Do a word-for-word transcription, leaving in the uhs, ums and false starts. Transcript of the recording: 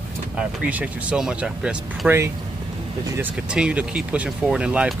I appreciate you so much. I just pray that you just continue to keep pushing forward in life.